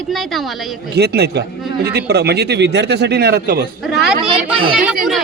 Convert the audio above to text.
नाहीत आम्हाला एक. घेत नाहीत का? म्हणजे ते विद्यार्थ्यासाठी नाही राहत का बस? राहते, पण त्यांना पुरे.